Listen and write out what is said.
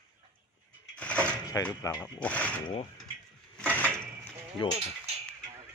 ใช่หรือเปล่าครับ โอ้โห โยก